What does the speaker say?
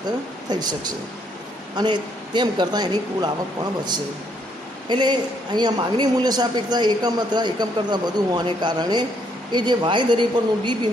થઈ શકશે અને તેમ કરતાં એની કુલ આવક પણ વધશે. એટલે અહીંયા માંગની મૂલ્ય સાપેક્ષતા એકમ અથવા એકમ કરતાં વધુ હોવાને કારણે એ જે વાય ધરી પરનું ડીપી.